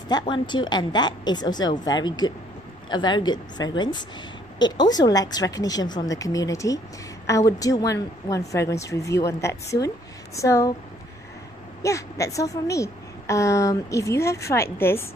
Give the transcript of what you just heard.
That one too, and that is also a very good fragrance. It also lacks recognition from the community. I would do one fragrance review on that soon. So yeah, that's all from me. If you have tried this